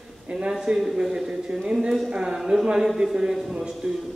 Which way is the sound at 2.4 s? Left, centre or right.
Centre.